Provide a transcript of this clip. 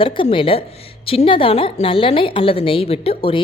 அதற்கு மேலே சின்னதான நல்லெண்ணெய் அல்லது நெய் விட்டு ஒரே